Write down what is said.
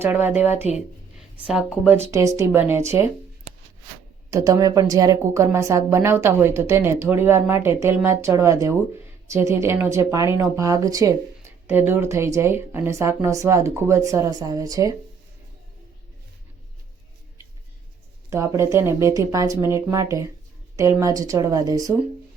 ચડવા દેવાથી શાક ખૂબ જ ટેસ્ટી બને છે. તો તમે પણ જ્યારે કુકરમાં શાક બનાવતા હોય તો તેને થોડીવાર માટે તેલમાં જ ચડવા દેવું, જેથી તેનો જે પાણીનો ભાગ છે તે દૂર થઈ જાય અને શાકનો સ્વાદ ખૂબ જ સરસ આવે છે. તો આપણે તેને 2થી 5 મિનિટ માટે તેલમાં જ ચડવા દેશું.